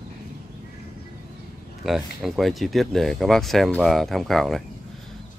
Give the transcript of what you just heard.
Này, em quay chi tiết để các bác xem và tham khảo này.